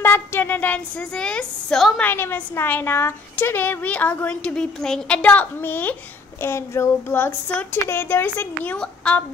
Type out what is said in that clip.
Back to another Dances. So my name is Nayana. Today we are going to be playing Adopt Me in Roblox. So today there is a new